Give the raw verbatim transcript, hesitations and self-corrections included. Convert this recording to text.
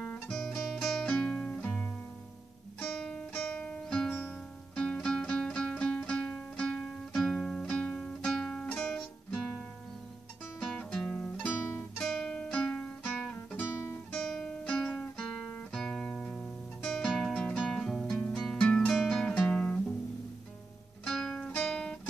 (no speech)